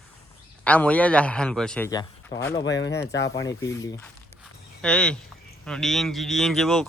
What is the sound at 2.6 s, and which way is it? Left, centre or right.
Speech, left.